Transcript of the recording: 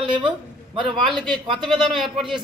లేవు. మరి వాళ్ళకి కొత్త విధానం ఏర్పాటు చేసి.